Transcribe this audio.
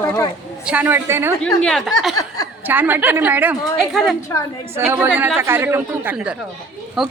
छान वाटतंय ना? घेऊन घ्या आता. छान वाटतंय ना मॅडम? एखादा सहभोजनाचा कार्यक्रम खूप सुंदर. हो.